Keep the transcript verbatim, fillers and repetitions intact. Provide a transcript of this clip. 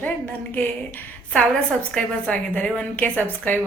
ನನಗೆ ಸಾವಿರ ಸಬ್ಸ್ಕ್ರೈಬರ್ಸ್ ಆಗಿದ್ದಾರೆ, one K subscribe.